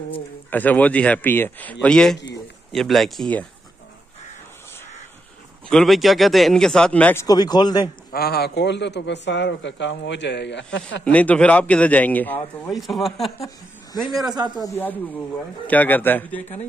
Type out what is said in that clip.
अच्छा वो जी हैप्पी है। और ये ब्लैक ही है। गुल भाई क्या कहते हैं, इनके साथ मैक्स को भी खोल दें? हाँ हाँ खोल दो तो बस सारों का काम हो जाएगा। नहीं तो फिर आप किधर जाएंगे? हाँ तो वही तो। नहीं मेरा साथ तो अभी आदि हुआ है। क्या करता है? देखा नहीं।